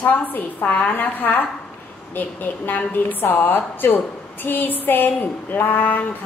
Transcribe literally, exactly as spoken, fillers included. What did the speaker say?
ช่องสีฟ้านะคะ เด็กๆนำดินสอจุดที่เส้นล่างค่ะ